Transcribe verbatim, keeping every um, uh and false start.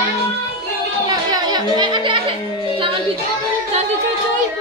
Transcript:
Yuk, yuk, yuk. Eh, adik, adik. Jangan di, jangan dicucui.